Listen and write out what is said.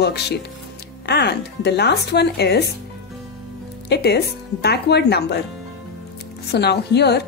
Worksheet. And the last one is, it is backward number. So now here